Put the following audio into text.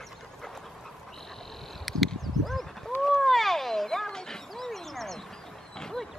Good boy. That was very nice. Good.